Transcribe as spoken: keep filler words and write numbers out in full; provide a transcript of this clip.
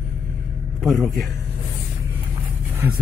Пороге.